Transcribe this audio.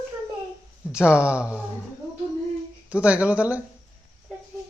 যা, কোথায় গেল তাহলে?